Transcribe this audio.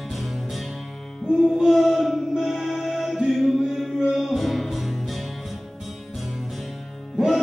What am I doing wrong? What